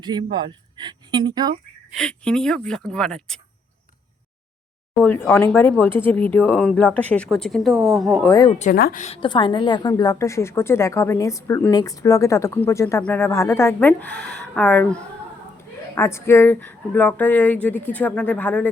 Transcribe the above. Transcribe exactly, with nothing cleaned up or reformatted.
Dream বল, ইনিও ইনিও blog বানাচ্ছে। অনেকবারই বলছে যে ভিডিও ব্লগটা শেষ করছে, কিন্তু হয়ে উঠছে না। তো ফাইনালি এখন ব্লগটা শেষ করছে। দেখা হবে নেক্সট নেক্সট ব্লগে। ততক্ষণ পর্যন্ত আপনারা ভালো থাকবেন। আর আজকের ব্লগটা যদি কিছু আপনাদের ভালো লেগে।